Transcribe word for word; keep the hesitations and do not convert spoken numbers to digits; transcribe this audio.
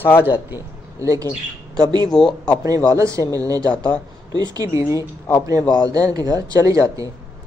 आ जाती, लेकिन कभी वो अपने वालिद से मिलने जाता तो इसकी बीवी अपने वालिदैन के घर चली जाती।